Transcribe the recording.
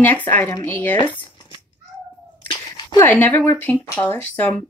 Next item is, well, I never wear pink polish, so I'm